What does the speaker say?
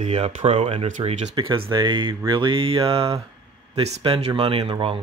The Pro Ender 3, just because they really, they spend your money in the wrong